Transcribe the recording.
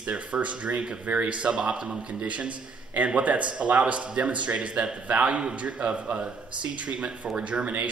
Their first drink of very suboptimum conditions. And what that's allowed us to demonstrate is that the value of seed treatment for germination.